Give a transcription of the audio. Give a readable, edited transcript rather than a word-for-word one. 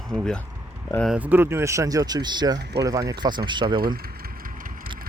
Mówię. W grudniu jest wszędzie oczywiście polewanie kwasem szczawiowym.